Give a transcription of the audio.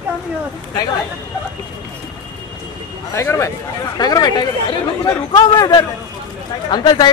Tiger भाई, tiger भाई, tiger भाई, टाइगर, अरे रुको, रुको मैं इधर। Uncle side.